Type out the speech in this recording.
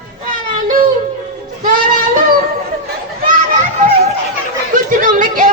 দাঁড়ালু দাঁড়ালু দাঁড়ালু। করছি তোমরা।